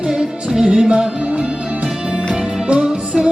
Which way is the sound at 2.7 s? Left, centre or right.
Right.